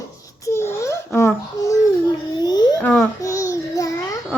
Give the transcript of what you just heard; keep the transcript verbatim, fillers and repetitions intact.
ఆ. ఆ.